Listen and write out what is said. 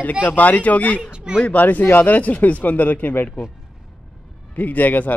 लगता है बारिश होगी, वही बारिश से याद है ना, चलो इसको अंदर रखें बेड को, भीग जाएगा सारा।